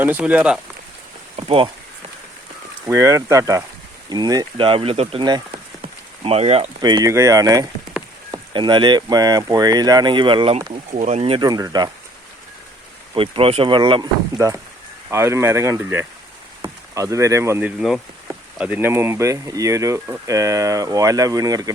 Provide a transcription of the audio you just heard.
സുലിയറ. അപ്പോൾ പുഴയെടുത്താട്ടാ. ഇന്ന് രാവിലെ തൊട്ട് തന്നെ മഴ പെയ്യുകയാണ്. എന്നാൽ പുഴയിലാണെങ്കിൽ വെള്ളം കുറഞ്ഞിട്ടുണ്ട് കേട്ടോ. അപ്പോൾ ഇപ്രാവശ്യം വെള്ളം ഇതാ ആ ഒരു മരം കണ്ടില്ലേ, അതുവരെ വന്നിരുന്നു. അതിന് മുമ്പ് ഈ ഒരു ഓല വീണ് കിടക്കുന്ന.